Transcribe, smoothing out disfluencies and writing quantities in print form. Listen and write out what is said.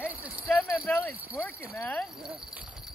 Hey, the salmon belly is working, man. Yeah.